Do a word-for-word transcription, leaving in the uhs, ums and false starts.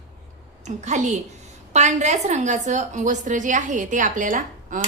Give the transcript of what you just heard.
खाली पांढऱ्याच रंगाचं वस्त्र जे आहे ते आपल्याला.